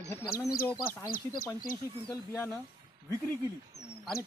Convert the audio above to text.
घेतले. अण्णांनी जवळपास 80 ते 85 क्विंटल बियाणं विक्री केली आणि.